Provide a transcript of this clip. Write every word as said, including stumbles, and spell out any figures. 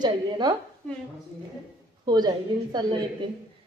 चाहिए ना, हो जाएगी इंशाल्लाह एक दिन।